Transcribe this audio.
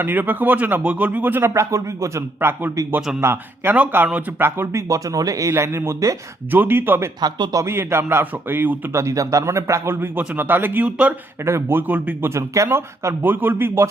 নিরপেক্ষ বচন না বৈকল্পিক বচন না প্রাকল্পিক বচন? প্রাকল্পিক বচন না। কেন? কারণ হচ্ছে প্রাকল্পিক বচন হলে এই লাইনের মধ্যে যদি তবে থাকতো তবেই এটা আমরা এই উত্তরটা দিতাম। তার মানে প্রাকল্পিক বচন না। তাহলে কি উত্তর? এটা হবে বৈকল্পিক বচন। কেন? কারণ বৈকল্পিক বচন।